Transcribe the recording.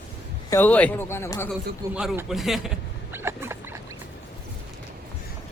એવું હોય. થોડુંક આને ભાગો સૂકું મારવું પડે.